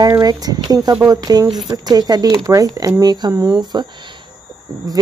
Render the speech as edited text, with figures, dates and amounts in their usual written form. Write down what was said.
Direct, think about things, take a deep breath and make a move.